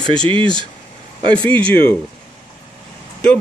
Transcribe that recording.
Fishies, I feed you. Don't